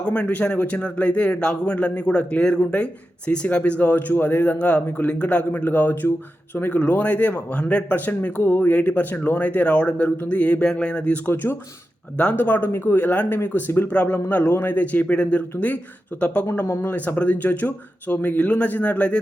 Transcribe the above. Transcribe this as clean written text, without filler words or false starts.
Document విషయానికి వచ్చినట్లయితే డాక్యుమెంట్లు అన్నీ కూడా క్లియర్గా ఉంటాయి. సీసీ కాపీస్ కావచ్చు, అదేవిధంగా మీకు లింక్ డాక్యుమెంట్లు కావచ్చు. సో మీకు లోన్ అయితే 100% మీకు 80% లోన్ అయితే రావడం జరుగుతుంది. ఏ బ్యాంక్లో అయినా తీసుకోవచ్చు. దాంతోపాటు మీకు ఎలాంటి మీకు సిబిల్ ప్రాబ్లం ఉన్నా లోన్ అయితే చేపించడం జరుగుతుంది. సో తప్పకుండా మమ్మల్ని సంప్రదించవచ్చు. సో మీకు ఇల్లు నచ్చినట్లయితే.